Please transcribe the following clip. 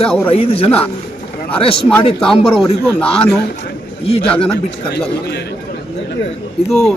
ಅವ್ರ 5 ಜನ ಅರೆಸ್ಟ್ ಮಾಡಿ ತಾಂಬರೋವರೆಗೂ ನಾನು ಈ ಜಾಗನ ಬಿಟ್ಟು ಕದಲಲ್ಲ. ಇದು.